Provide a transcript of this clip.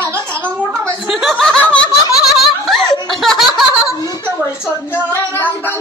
खाना मोटो भइसक्यो। भइसक्यो।